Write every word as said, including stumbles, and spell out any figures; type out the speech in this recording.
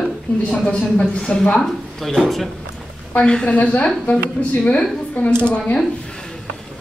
pięćdziesiąt osiem dwadzieścia dwa. To ile lepszy? Panie trenerze, bardzo prosimy o skomentowanie.